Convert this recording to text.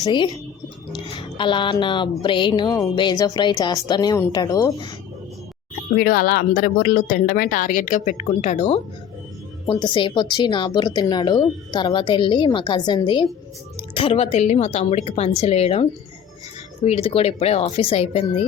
అలా నా brain bheja fry చేస్తూనే ఉంటాడు వీడు. అలా అందరి బుర్రలు తినడమే టార్గెట్గా పెట్టుకుంటాడు. కొంతసేపు వచ్చి నా బుర్ర తిన్నాడు, తర్వాత వెళ్ళి మా కజిన్ది, తర్వాత వెళ్ళి మా తమ్ముడికి పంచలేయడం. వీడిది కూడా ఇప్పుడే ఆఫీస్ అయిపోయింది.